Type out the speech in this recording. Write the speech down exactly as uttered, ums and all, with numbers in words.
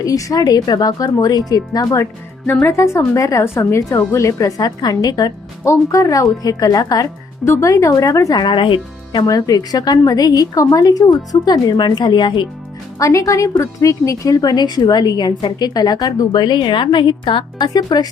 Isha day, Prabhakar More, चेतना भट, नम्रता संभेराव, समीर चौगुले, प्रसाद खांडेकर, ओमकार राऊत हे कलाकार Dubai दौऱ्यावर जाणार आहेत. त्यामुळे प्रेक्षकांमध्येही कमालीची उत्सुकता निर्माण झाली आहे. अनेकांनी पृथ्वीक, निखिल बने, शिवाली यांसारखे कलाकार दुबईला येणार नाहीत का, असे प्रश्न.